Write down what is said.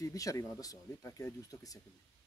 Cibi ci arrivano da soli perché è giusto che sia così.